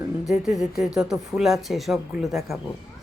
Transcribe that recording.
যেতে যেতে যত ফুল আছে সবগুলো দেখাবো।